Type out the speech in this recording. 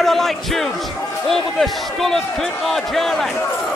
Light tubes over the skull of Clint Margera.